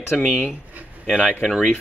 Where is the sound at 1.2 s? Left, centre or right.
Left.